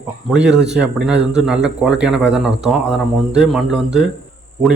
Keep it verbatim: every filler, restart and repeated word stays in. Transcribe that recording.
முழுகி இருந்துச்சு அப்படின்னா இது வந்து நல்ல குவாலிட்டியான விதைன்னு அர்த்தம். அதை நம்ம வந்து மண்ணில் வந்து ஊனி.